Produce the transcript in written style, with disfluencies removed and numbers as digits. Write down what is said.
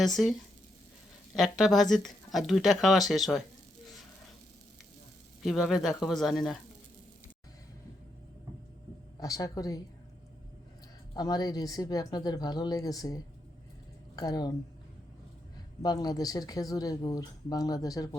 একটা ভাজি আর দুইটা খাওয়া শেষ হয়। কিভাবে দেখাবো জানি না। আশা করি আমার এই রেসিপি আপনাদের ভালো লেগেছে, কারণ বাংলাদেশের খেজুরের গুড় বাংলাদেশের।